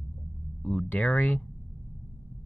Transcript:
Uderi.